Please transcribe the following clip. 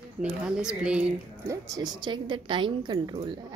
Nehal is playing. Let's just check the time control.